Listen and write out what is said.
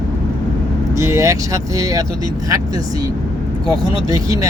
যে একসাথে এতদিন থাকতেছি, কখনো দেখি না।